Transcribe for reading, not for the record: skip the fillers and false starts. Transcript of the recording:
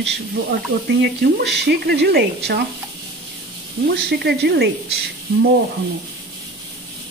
Eu tenho aqui uma xícara de leite, ó. Uma xícara de leite morno.